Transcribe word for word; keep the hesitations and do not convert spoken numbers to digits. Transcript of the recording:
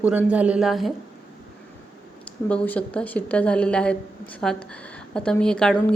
पुरण झालेलं आहे, बघू शकता शिट्ट्या झालेल्या आहेत सात. आता मी हे काढून.